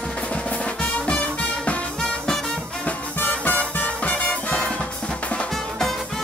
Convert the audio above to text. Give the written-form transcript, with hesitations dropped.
(no speech)